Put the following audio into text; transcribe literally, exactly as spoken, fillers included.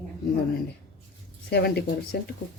ఇదిగోనండి, seventy percent cook.